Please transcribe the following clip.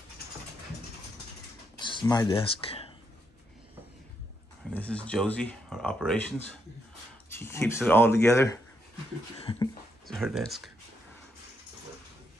This is my desk. And this is Josie, our operations. She keeps it all together. It's her desk.